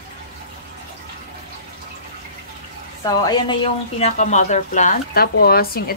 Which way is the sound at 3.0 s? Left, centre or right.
Centre.